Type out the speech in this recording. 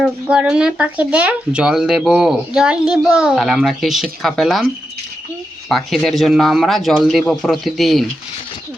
গরমে পাখিদের জল দেব। জল দিব। তাহলে আমরা কি শিক্ষা পেলাম? পাখিদের জন্য আমরা জল দিব প্রতিদিন।